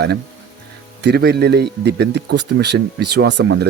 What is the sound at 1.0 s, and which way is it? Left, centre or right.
Speech, right.